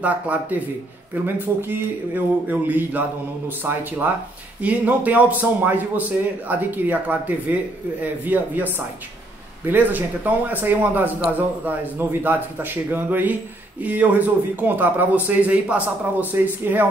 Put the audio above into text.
Da Claro TV. Pelo menos foi o que eu li lá no site lá. E não tem a opção mais de você adquirir a Claro TV via site. Beleza, gente? Então essa aí é uma das novidades que está chegando aí. E eu resolvi contar para vocês aí, passar para vocês que realmente